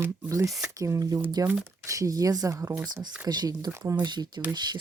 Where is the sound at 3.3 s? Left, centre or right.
Right.